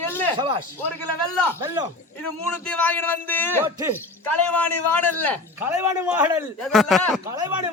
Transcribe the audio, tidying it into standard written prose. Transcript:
எள்ளு, சபாஷ். 1 கிலோ வெல்லம், வெல்லம். இது மூணுத்தையும் வாங்கிட்டு வந்து போட்டு கலைவாணி வாடல்ல. கலைவாணி வாடல். எதுல? கலைவாணி.